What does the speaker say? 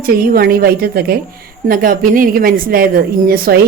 ചെയ്യുവാണ് ഈ വയറ്റത്തൊക്കെ എന്നൊക്കെ പിന്നെ എനിക്ക് മനസ്സിലായത്. സ്വയം.